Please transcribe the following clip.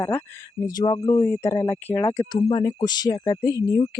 ನಿಜವಾಗ್ಲೂ ಈ ಥರ ಎಲ್ಲ ಕೇಳೋಕ್ಕೆ ತುಂಬಾ ಖುಷಿ ಆಕತಿ. ನೀವು.